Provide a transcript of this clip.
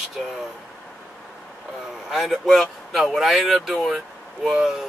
What I ended up doing was.